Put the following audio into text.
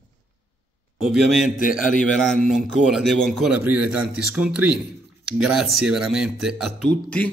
Ovviamente arriveranno ancora, devo ancora aprire tanti scontrini. Grazie veramente a tutti.